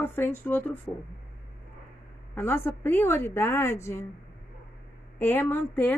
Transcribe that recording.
À frente do outro forro. A nossa prioridade é manter.